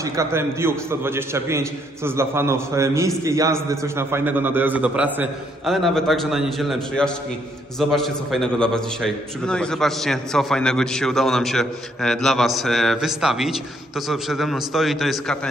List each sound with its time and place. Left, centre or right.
0.0 s a man's voice: centre